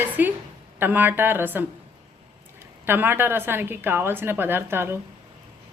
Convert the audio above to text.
టమాటా రసం. టమాటా రసానికి కావాల్సిన పదార్థాలు.